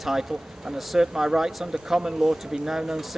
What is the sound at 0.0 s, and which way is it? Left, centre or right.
Speech, centre.